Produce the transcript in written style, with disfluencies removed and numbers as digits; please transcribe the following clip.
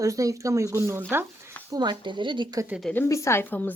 Özne yüklem uygunluğunda bu maddelere dikkat edelim. Bir sayfamız.